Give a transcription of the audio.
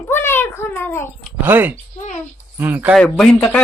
पुन्हा एक होणार आहे. होय. हम्म. काय बहीण का काय?